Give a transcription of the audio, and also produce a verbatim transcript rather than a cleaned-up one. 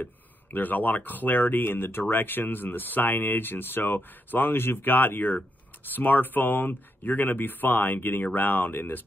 There's a lot of clarity in the directions and the signage, and so as long as you've got your smartphone, you're gonna be fine getting around in this.